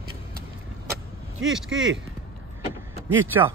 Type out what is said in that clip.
Nyisd ki! Nyisd csak!